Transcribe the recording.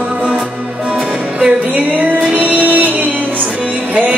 Their beauty is decay.